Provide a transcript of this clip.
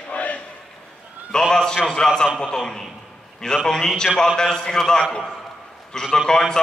Do was się zwracam, potomni. Nie zapomnijcie bohaterskich rodaków, którzy do końca